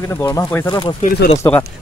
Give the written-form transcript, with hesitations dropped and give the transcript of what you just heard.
কিন্তু বৰমাহ পইচাটো খৰচ কৰি দিছোঁ 10 টকা।